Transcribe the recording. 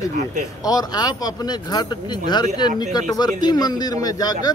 कीजिए और आप अपने घर के निकटवर्ती मंदिर में जाकर।